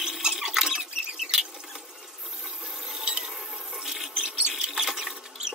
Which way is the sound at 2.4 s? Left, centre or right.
Centre.